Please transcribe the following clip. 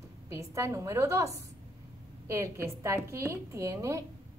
Pista número 2. El que está aquí tiene